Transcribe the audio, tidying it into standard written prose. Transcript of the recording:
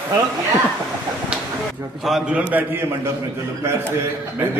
हाँ, दुल्हन बैठी है मंडप में, चलो पैर से मेहंदी।